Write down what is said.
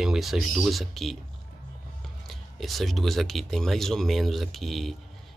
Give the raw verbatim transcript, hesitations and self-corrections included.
Tenho essas duas aqui. Essas duas aqui tem mais ou menos aqui.